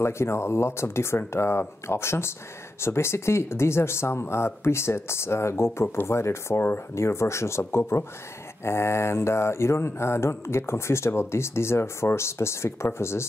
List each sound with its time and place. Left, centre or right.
0.0 s speech: left